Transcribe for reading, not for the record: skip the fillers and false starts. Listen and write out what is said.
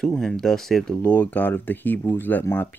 To him, Thus saith the Lord God of the Hebrews, let my